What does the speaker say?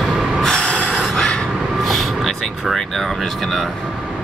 I think for right now I'm just gonna